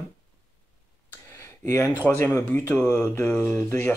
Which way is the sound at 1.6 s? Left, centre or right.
Left.